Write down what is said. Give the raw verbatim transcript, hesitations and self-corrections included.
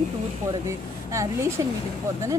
Tour போகிறது, relation வீட்டுக்கு போகிறதுன்னு.